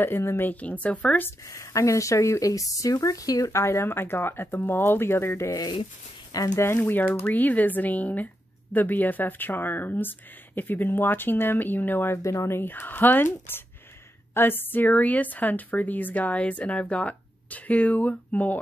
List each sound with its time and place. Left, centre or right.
0.0 s speech: left
0.5 s a woman's voice: left
1.4 s speech: left
3.5 s speech: left
6.3 s speech: left
6.6 s a woman's voice: left
12.2 s speech: left
12.4 s a woman's voice: left